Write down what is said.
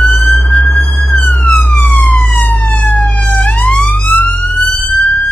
(no speech)